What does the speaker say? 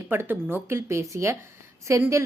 ஏற்படுத்தும் நோக்கில் பேசிய செந்தில்.